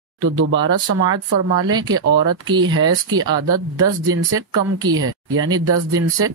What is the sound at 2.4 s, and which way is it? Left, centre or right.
Speech, centre.